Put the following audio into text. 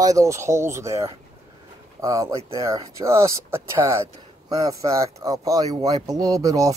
Those holes there, like there, just a tad. Matter of fact, I'll probably wipe a little bit off.